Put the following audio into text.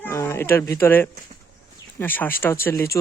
এটার ভিতরে শ্বাসটা হচ্ছে লিচু।